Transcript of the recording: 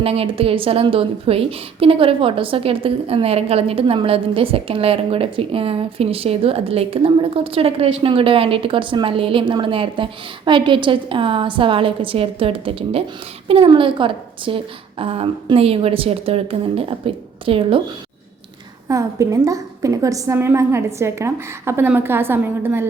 അങ്ങ് എടുത്ത് കഴിച്ചാലെന്ന് തോന്നിപ്പോയി. പിന്നെ കുറേ ഫോട്ടോസൊക്കെ എടുത്ത് നേരം കളഞ്ഞിട്ട് നമ്മളതിന്റെ സെക്കൻഡ് ലെയറും കൂടെ ഫിനിഷ് ചെയ്തു. അതിലേക്ക് നമ്മൾ കുറച്ച് ഡെക്കറേഷനും കൂടെ വേണ്ടിയിട്ട് കുറച്ച് മല്ലിയിലയും നമ്മൾ നേരത്തെ വഴറ്റി വെച്ച സവാളയൊക്കെ ചേർത്ത് കൊടുത്തിട്ടുണ്ട്. പിന്നെ നമ്മൾ കുറച്ച് നെയ്യും കൂടെ ചേർത്ത് കൊടുക്കുന്നുണ്ട്. അപ്പോൾ ഇത്രയേ ഉള്ളൂ. പിന്നെന്താ, പിന്നെ കുറച്ച് സമയം അങ്ങ് അടച്ച് വെക്കണം. അപ്പോൾ നമുക്ക് ആ സമയം കൊണ്ട് നല്ല